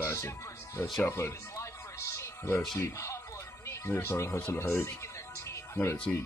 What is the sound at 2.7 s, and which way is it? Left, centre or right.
Speech, left.